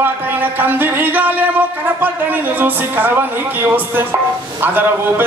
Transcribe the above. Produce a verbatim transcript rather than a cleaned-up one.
అలవాటైన కందిరీగాలేమో కనపడ్డ నిన్ను చూసి కరవ నీకి వస్తే అదరవు.